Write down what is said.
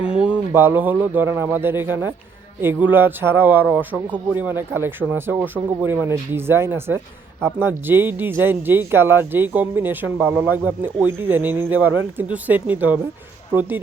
মূল ভালো হলো ধরেন আমাদের এখানে এগুলা ছাড়াও আরও অসংখ্য পরিমাণে কালেকশন আছে, অসংখ্য পরিমাণে ডিজাইন আছে। আপনার যেই ডিজাইন, যেই কালার, যেই কম্বিনেশন ভালো লাগবে আপনি ওই ডিজাইনে নিতে পারবেন, কিন্তু সেট নিতে হবে। প্রতি।